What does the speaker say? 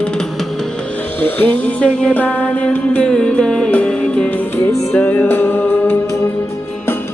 내 인생의 반은 그대에게 있어요.